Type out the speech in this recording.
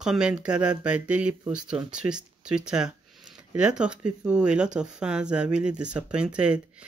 Comment gathered by Daily Post on Twitter. A lot of people, a lot of fans are really disappointed.